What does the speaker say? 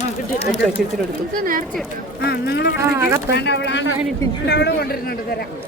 എടുത്തോ, ഇച്ചിരി എടുത്തു. ആ, നിങ്ങൾ അവള് കൊണ്ടുവരുന്നുണ്ട്, തരാം.